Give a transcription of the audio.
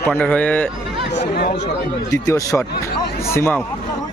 পান্ডের হয়ে দ্বিতীয় শট সিমাও।